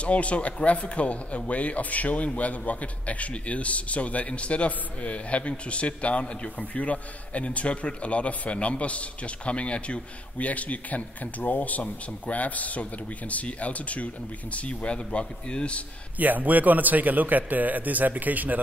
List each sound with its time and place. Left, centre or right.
0.0 s a man's voice: left
16.2 s a man's voice: right